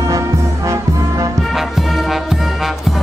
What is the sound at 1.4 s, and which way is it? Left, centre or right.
Music, centre.